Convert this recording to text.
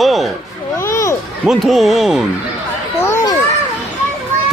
응. 뭔 돈? 돈.